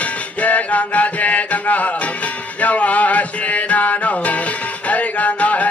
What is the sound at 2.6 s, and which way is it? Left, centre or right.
Music, left.